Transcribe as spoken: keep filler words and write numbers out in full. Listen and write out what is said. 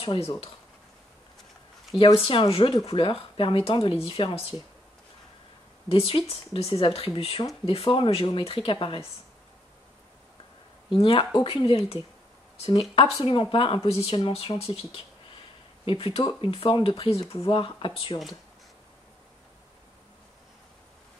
Sur les autres. Il y a aussi un jeu de couleurs permettant de les différencier. Des suites de ces attributions, des formes géométriques apparaissent. Il n'y a aucune vérité. Ce n'est absolument pas un positionnement scientifique, mais plutôt une forme de prise de pouvoir absurde.